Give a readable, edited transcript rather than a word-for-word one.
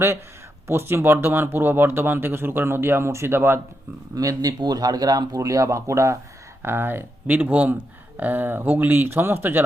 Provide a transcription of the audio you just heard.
পশ্চিম বর্ধমান, পূর্ব বর্ধমান থেকে শুরু করে নদিয়া, মুর্শিদাবাদ, মেদিনীপুর, ঝাড়গ্রাম, পুরুলিয়া, বাঁকুড়া, বীরভূম, হুগলি সমস্ত জেলা।